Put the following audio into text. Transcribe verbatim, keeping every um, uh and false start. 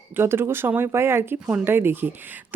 যতটুকু সময় পাই আর কি ফোনটাই দেখি।